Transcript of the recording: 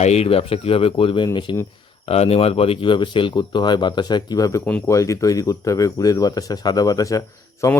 Guide, ব্যবসা কীভাবে করবেন, মেশিন নেওয়ার পরে কীভাবে সেল করতে হয়, বাতাসা কীভাবে কোন কোয়ালিটি তৈরি করতে হবে, গুড়ের বাতাসা, সাদা বাতাসা, সমস্ত।